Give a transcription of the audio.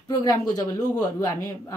प्रोग्रामको जब लोगोहरू हामी।